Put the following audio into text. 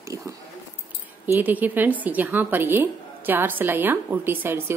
ये देखिए फ्रेंड्स, यहाँ पर ये 4 सिलाइयाँ उल्टी साइड से।